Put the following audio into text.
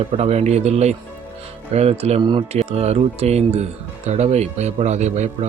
பயப்பட வேண்டியதில்லை. வேதத்தில் 365 தடவை பயப்படாதே, பயப்படாதே.